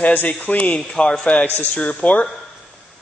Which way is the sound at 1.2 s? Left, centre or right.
Left.